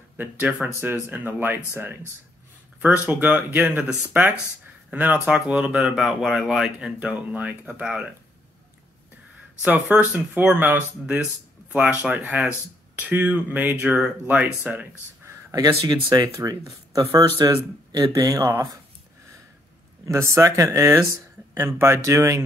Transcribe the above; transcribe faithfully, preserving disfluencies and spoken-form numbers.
the differences in the light settings. First, we'll go get into the specs, and then I'll talk a little bit about what I like and don't like about it. So first and foremost, this flashlight has two major light settings. I guess you could say three. The first is it being off. The second is, and by doing